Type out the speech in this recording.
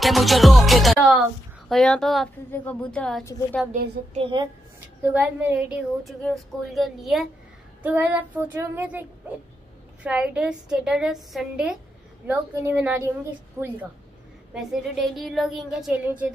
मुझे रोके। और यहाँ पर वापस से कबूतर आ चुके थे, आप देख सकते हैं। तो गाइस मैं रेडी हो चुकी हूँ स्कूल के लिए। तो गाइस आप सोच रहे होंगे Friday, Saturday, Sunday vlog क्यों नहीं बना रही होंगी स्कूल का। वैसे तो डेली व्लॉगिंग का चैलेंज है।